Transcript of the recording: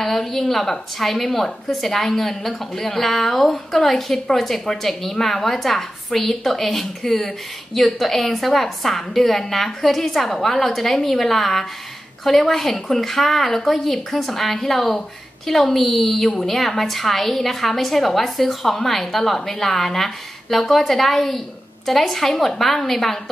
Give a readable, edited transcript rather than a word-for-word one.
แล้วยิ่งเราแบบใช้ไม่หมดคือเสียดายเงินเรื่องของเรื่อง แล้วก็เลยคิดโปรเจกต์นี้มาว่าจะ freeze ตัวเองคือหยุดตัวเองสักแบบ 3 เดือนนะ เพื่อที่จะแบบว่าเราจะได้มีเวลาเขาเรียกว่าเห็นคุณค่าแล้วก็หยิบเครื่องสำอางที่เรามีอยู่เนี่ยมาใช้นะคะ ไม่ใช่แบบว่าซื้อของใหม่ตลอดเวลานะ แล้วก็จะได้ใช้หมดบ้างในบาง